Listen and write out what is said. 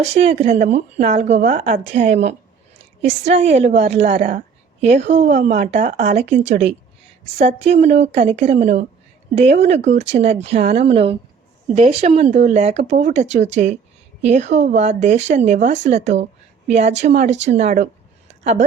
హోషేయ గ్రంథము 4వ అధ్యాయము. ఇశ్రాయేలు వారలారా, యెహోవా మాట ఆలకించుడి. సత్యమును కనికరమును దేవుని గూర్చిన జ్ఞానమును దేశమందు లేకపోవుట చూచి యెహోవా దేశ నివాసులతో వ్యాజ్యమాడుచున్నాడు.